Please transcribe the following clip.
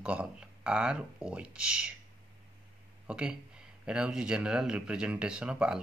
Alcohol, ROH. Okay, ଏଇଟା ହେଉଛି general representation of.